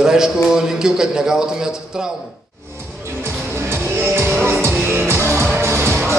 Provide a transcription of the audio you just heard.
Ir aišku, linkiu, kad negautumėt traumų.